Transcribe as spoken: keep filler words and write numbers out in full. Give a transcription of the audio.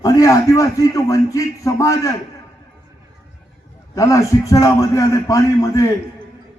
आणि आदिवासी जो वंचित समाज आहे, त्याला शिक्षणामध्ये आणि पाणीमध्ये.